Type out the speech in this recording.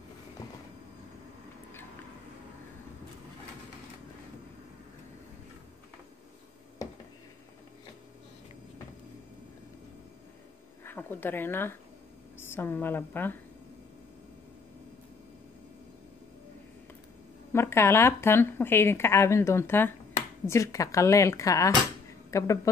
Waxaan ku dareynaa some malaba. Marka alaabtan waxay idinka caawin doontaa jirka qaleelka ah, gabdho.